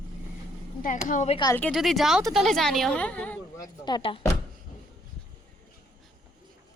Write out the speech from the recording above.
দেখা হবে কালকে, যদি যাও তো তাহলে জানিও। হ্যাঁ, টাটা।